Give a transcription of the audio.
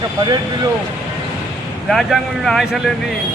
Parade bill రాజ్యాంగంలో ఆశలేని.